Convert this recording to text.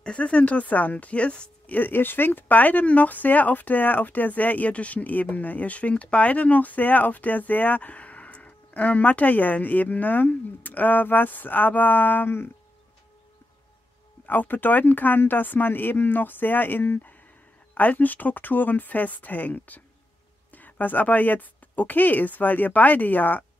Es ist interessant. Ihr schwingt beide noch sehr auf der sehr irdischen Ebene. Ihr schwingt beide noch sehr auf der sehr materiellen Ebene, was aber auch bedeuten kann, dass man eben noch sehr in alten Strukturen festhängt. Was aber jetzt okay ist, weil ihr beide ja